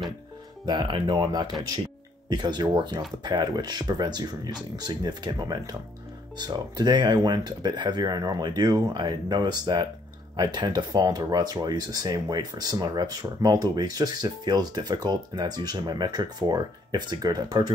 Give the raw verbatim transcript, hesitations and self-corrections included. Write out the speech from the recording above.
That I know I'm not gonna cheat because you're working off the pad, which prevents you from using significant momentum. So today I went a bit heavier than I normally do. I noticed that I tend to fall into ruts where I use the same weight for similar reps for multiple weeks just 'cause it feels difficult, and that's usually my metric for if it's a good hypertrophy.